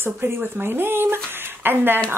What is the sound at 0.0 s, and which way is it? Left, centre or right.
Speech, right.